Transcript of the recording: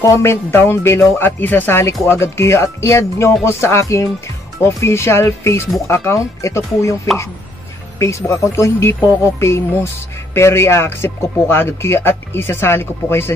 Comment down below at isasali ko agad kayo at i-add nyo ako sa aking official Facebook account. Ito po yung Facebook account ko. Hindi po ako famous, pero i-accept ko po kaagad kayo at isasali ko po kayo sa